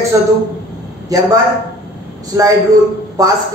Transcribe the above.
હતું, ત્યારબાદ slide rule, pass.